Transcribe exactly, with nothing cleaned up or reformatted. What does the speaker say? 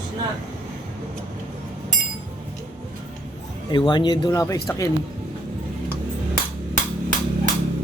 Na. Eh, one year doon na pa stock yan eh.